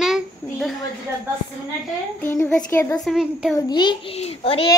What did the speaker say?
3 बजकर 10 मिनट। 3 बज के 10 मिनट होगी। और ये।